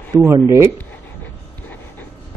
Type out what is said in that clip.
200.